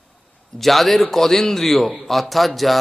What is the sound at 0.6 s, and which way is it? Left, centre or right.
A man's voice, centre.